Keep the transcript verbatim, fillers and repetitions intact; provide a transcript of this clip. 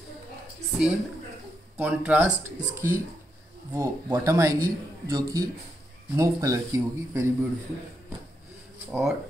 Same contrast इसकी वो bottom आएगी जो कि मोव कलर की होगी, वेरी ब्यूटीफुल। और।